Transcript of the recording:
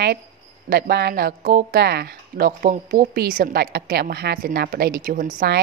ដោយបានគោលការណ៍ដ៏ខ្ពង់ខ្ពស់ពីសម្ដេចអគ្គមហាសេនាបតីតេជោហ៊ុនសែន។